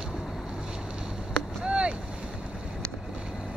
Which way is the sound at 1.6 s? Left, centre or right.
Right.